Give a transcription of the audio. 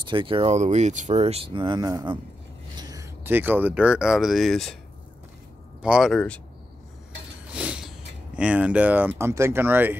Take care of all the weeds first, and then take all the dirt out of these potters. And I'm thinking right